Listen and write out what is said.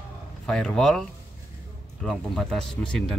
Firewall, ruang pembatas mesin dan